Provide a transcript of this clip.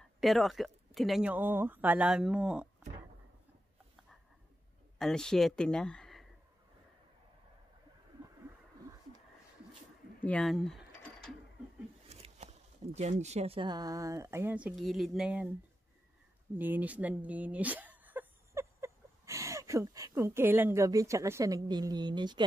Pero tinan nyo, oh, akala mo alas 7 na. Yan. Diyan siya sa, ayan, sa gilid na yan. Linis ng linis. Kung kailan gabi, tsaka siya naglilinis.